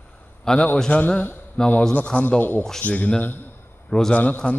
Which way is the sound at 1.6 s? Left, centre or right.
Centre.